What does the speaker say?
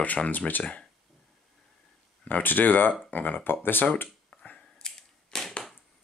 Transmitter. Now to do that, I'm going to pop this out.